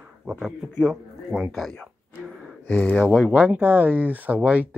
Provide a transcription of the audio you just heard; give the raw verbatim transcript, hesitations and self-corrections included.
Huacrapuquio, Huancayo. Eh, Away Huanca es Away.